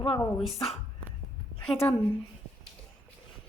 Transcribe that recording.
돌아가고 있어. 회전.